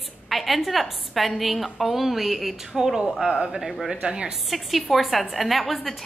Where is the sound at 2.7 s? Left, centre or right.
Centre.